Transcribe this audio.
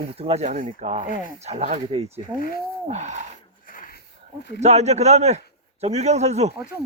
무퉁하지 않으니까 예. 잘 나가게 돼 있지. 오. 자, 이제 그 다음에 정유경 선수. 좀.